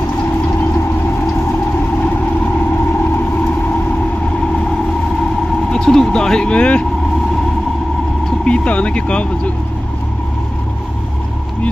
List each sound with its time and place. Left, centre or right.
5.7 s vehicle: centre
8.5 s speech: left